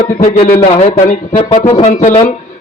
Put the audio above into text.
तिथे गेलेले आहेत आणि तिथे पथसंचलन.